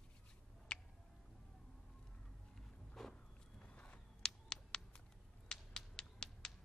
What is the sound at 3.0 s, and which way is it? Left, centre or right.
Walk, centre.